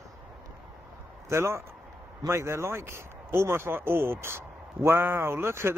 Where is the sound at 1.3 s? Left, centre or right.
Right.